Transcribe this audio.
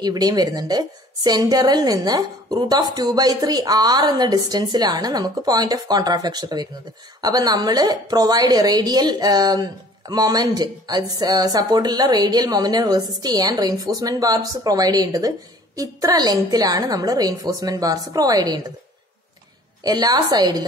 ഇവിടെയും വരുന്നുണ്ട്. സെന്ററിൽ നിന്ന് √2/3 R എന്ന ഡിസ്റ്റൻസിലാണ് നമുക്ക് പോയിന്റ് ഓഫ് കോൺട്രാഫ്ലെക്ചർ വരുന്നത്. അപ്പൊ നമ്മൾ provide radial moment, സപ്പോർട്ടിലുള്ള radial മൊമെന്റിനെ resist ചെയ്യാൻ reinforcement bars provide ചെയ്യേണ്ടത് ഇത്ര ലെങ്തിലാണ് നമ്മൾ reinforcement bars provide ചെയ്യേണ്ടത് എല്ലാ സൈഡിലും.